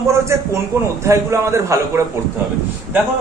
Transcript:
নম্বর হচ্ছে কোন কোন অধ্যায়গুলো আমাদের ভালো করে পড়তে হবে। দেখো।